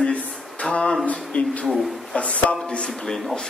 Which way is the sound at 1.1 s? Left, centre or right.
Left.